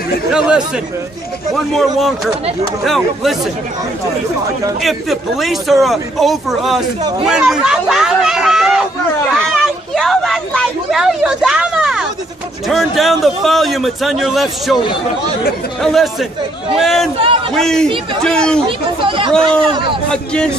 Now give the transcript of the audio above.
Now listen, one more wonker. Now listen, if the police are over us, when we... They are humans like you, you dumbass! Turn down the volume, it's on your left shoulder. Now listen, when we do wrong against